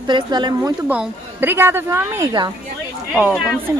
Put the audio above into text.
O preço dela é muito bom. Obrigada, viu, amiga? Ó, vamos embora.